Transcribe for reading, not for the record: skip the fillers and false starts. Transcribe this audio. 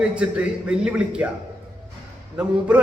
വെച്ചിട്ട് വെല്ലുവിളിക്കുക. എന്നാ മൂപ്പര്.